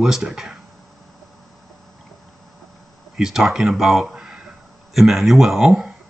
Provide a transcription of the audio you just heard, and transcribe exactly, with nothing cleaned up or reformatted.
He's talking about Emmanuel.